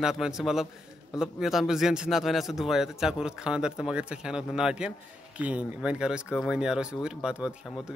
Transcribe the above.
نَتہٕ وَنہِ سُہ، مطلب یوٚتام بہٕ زِندٕ چھُس، نَتہٕ وَنہِ سُہ دۄہَے، تہٕ ژےٚ کوٚرُتھ خانٛدر تہٕ مگر ژےٚ کھیٛانوتھ نہٕ ناٹِہٮ۪ن کِہیٖنۍ۔ وۄنۍ کَرو أسۍ کٲم، وۄنۍ نیرو أسۍ اوٗرۍ، بَتہٕ وَتہٕ کھٮ۪مو تہٕ۔